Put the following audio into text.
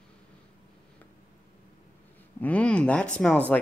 That smells like